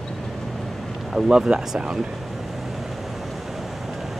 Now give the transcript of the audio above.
I love that sound.